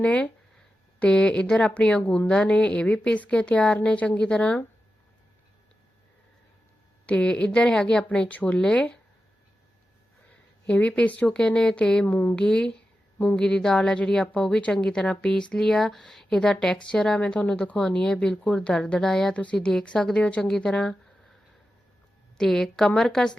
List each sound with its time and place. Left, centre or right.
0.0 s a woman's voice: centre
7.1 s a woman's voice: centre
10.7 s a woman's voice: centre
12.0 s speech: left
12.4 s a woman's voice: centre
22.4 s a woman's voice: centre